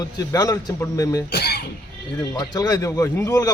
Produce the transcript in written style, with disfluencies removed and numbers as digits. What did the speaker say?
వచ్చి బ్యానర్లు చింపడం మేమే. ఇది యాక్చువల్గా ఇది ఒక హిందువులుగా.